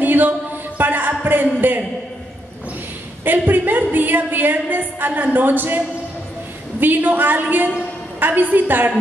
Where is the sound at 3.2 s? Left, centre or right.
Right.